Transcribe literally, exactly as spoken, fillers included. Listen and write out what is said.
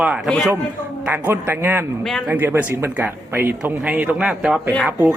ท่านผู้ชมต่างคนต่างงาน แม่น ตั้งเทียบไปศิลป์เพิ่นกะไปทงให้ทงหน้าแต่ว่าไปหาปู